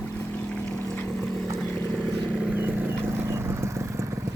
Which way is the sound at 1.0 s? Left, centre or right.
Centre.